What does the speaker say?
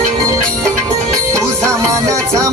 तुझा मानाचा.